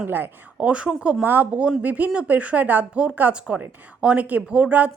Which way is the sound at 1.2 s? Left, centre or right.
Right.